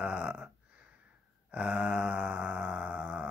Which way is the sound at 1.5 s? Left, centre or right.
Right.